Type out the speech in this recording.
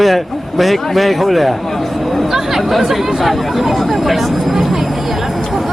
ไม่ให้เขาเลยอะ ก็ให้ไม่ให้ใครไปหมดแล้วไม่ให้ใครดีอะแล้วทุกคนก็